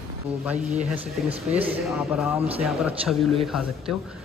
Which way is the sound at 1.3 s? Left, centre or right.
Centre.